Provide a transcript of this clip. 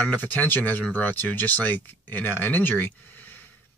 Enough attention has been brought to, just like in an injury.